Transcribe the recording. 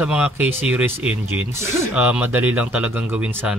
Sa mga K-series engines, madali lang talagang gawin sana.